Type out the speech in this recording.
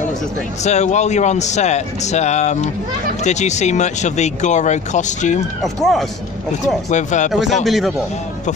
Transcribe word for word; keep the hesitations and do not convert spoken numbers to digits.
That was the thing. So while you're on set, um, did you see much of the Goro costume? Of course, of course. With, uh, it was unbelievable.